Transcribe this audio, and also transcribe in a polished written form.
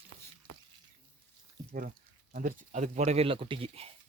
வந்துருச்சு. அதுக்கு போடவே இல்லை குட்டிக்கு.